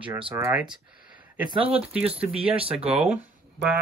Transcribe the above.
Alright? It's not what it used to be years ago, but